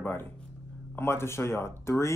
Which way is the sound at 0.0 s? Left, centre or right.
Left.